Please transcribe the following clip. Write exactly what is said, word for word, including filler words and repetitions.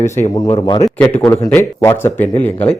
செய்ய முன்வருமாறு கேட்டுக்கொள்கின்றேன். வாட்ஸ்அப் எண்ணில் எங்களை.